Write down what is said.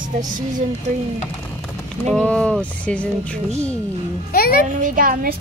The season 3. Oh, season 3. And we got Mr.